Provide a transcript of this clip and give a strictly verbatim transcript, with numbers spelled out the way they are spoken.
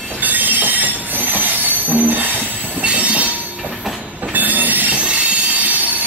(no speech)